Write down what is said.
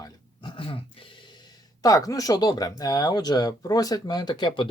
Так, ну що, добре. Отже, просять мене таке подивитися.